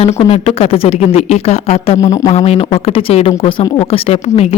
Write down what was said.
అనుకున్నట్టు కథ జరిగింది. ఇక అత్తమ్మను మామయ్యను ఒక్కటి చేయడం కోసం ఒక స్టెప్ మిగిలి.